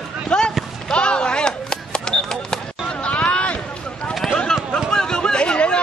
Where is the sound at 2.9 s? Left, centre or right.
Left.